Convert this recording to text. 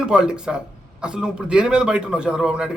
పాలిటిక్సా? అసలు నువ్వు ఇప్పుడు దేని మీద బయట ఉన్నావు చంద్రబాబు నాయుడు?